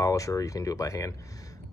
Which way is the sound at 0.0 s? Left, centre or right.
Centre.